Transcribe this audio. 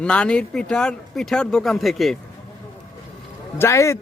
নানির পিঠার দোকান থেকে। জাহিদ।